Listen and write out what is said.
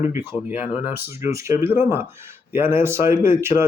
Bir konu. Yani önemsiz gözükebilir ama yani ev sahibi kiracı.